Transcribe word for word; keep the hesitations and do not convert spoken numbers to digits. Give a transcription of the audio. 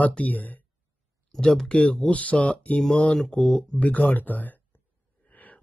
आती है, जबकि गुस्सा ईमान को बिगाड़ता है।